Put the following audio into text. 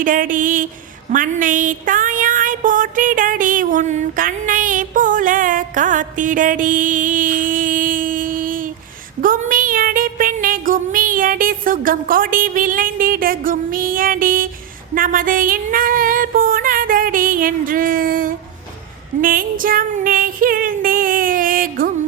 Daddy மண்ணை தாயாய் போற்றிடடி, உன் கண்ணை போல காத்திடடி. கும்மியடி பெண்ணே கும்மியடி, சுகம் கோடி விளைந்திட கும்மியடி, நமது இன்னல் போனதடி என்று நெஞ்சம் நெகிழ்ந்தே.